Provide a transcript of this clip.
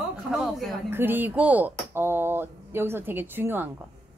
가만 보게가 아닙니다. 그리고 여기서 되게 중요한 거.